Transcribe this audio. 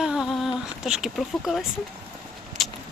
Трошки профукалася.